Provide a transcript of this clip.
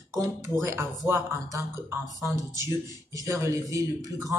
qu'on pourrait avoir en tant qu'enfant de Dieu. Et je vais relever le plus grand.